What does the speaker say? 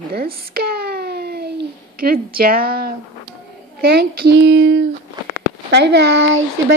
The sky. Good job. Thank you. Bye bye. Say bye.